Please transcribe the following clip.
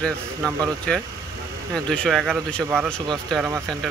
Number হচ্ছে 211 212 Suvastu aroma centre.